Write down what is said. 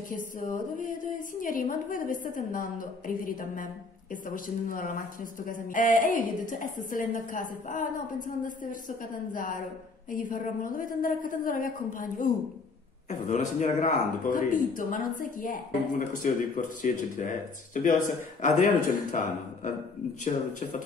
Ha chiesto, dove, signori, ma voi dove state andando? Riferito a me, che stavo scendendo dalla macchina sotto casa mia. E io gli ho detto, sto salendo a casa. E fa, ah no, pensavo andaste verso Catanzaro. E gli fa Romolo, dovete andare a Catanzaro, vi accompagno. Vabbè, una signora grande, poverina. Capito, ma non sai chi è. Una questione di cortesia e gentilezza. Adriano Celentano ci ha fatto.